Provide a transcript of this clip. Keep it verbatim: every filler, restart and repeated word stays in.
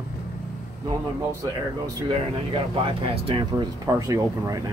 Normally most of the air goes through there, and then you got a bypass damper that's partially open right now.